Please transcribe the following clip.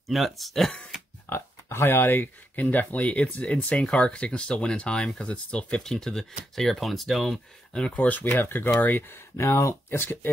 Nuts. Hayate can definitely, it's an insane card because it can still win in time because it's still 15 to the, say, your opponent's dome. And of course we have Kagari. Now, it's